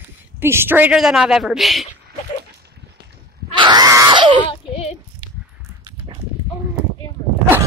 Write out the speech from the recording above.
Be straighter than I've ever been. Oh, Amber.